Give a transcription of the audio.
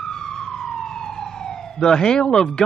The hail of